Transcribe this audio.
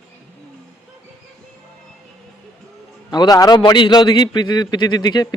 আমাকে আরো বডি ঝুলাও দেখি প্রীতির দিকে।